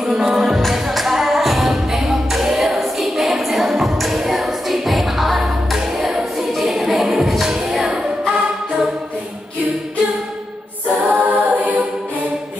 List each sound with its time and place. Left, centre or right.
0.0 s music: centre
7.4 s a capella: centre
11.1 s a capella: right